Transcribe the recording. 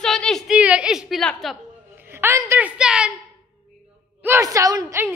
Sound HD HP laptop. Understand? Your sound.